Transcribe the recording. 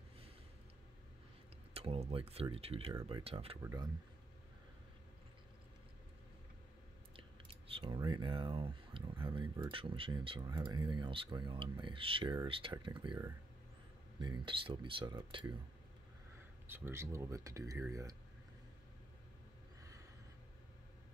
Total of like 32 terabytes after we're done. So right now, I don't have any virtual machines, so I don't have anything else going on. My shares technically are needing to still be set up too. So there's a little bit to do here yet.